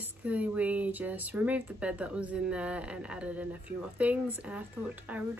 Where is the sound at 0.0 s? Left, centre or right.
Centre.